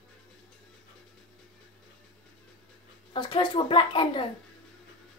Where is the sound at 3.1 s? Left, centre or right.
Centre.